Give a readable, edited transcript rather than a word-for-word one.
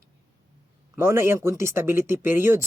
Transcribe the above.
Mao na iyang contestability periods.